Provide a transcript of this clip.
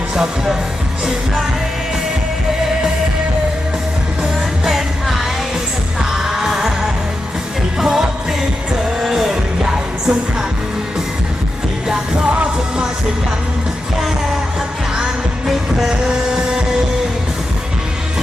ชอบเธอใช่ไหม เหมือนเป็นไอน์สไตน์ที่พบที่เจอเรื่องใหญ่สำคัญ ที่อยากขอเธอมาช่วยกันแก้อาการยังไม่เคย